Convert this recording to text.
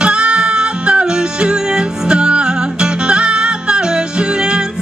Fall for a shooting star. Fall for a shooting.